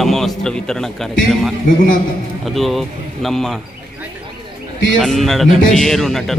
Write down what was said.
ಸಮವಸ್ತ್ರ ವಿತರಣಾ ಕಾರ್ಯಕ್ರಮ. ರಘುನಾಥ. ಅದು ನಮ್ಮ ಕನ್ನಡದ ಮೇರು ನಟರು.